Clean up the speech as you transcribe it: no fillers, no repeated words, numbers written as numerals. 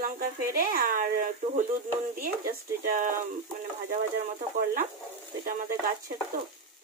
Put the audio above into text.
লঙ্কা ফেরে আর একটু হলুদ নুন দিয়ে জাস্ট এটা মানে ভাজা ভাজার মতো করলাম। তো এটা আমাদের গাছের তো।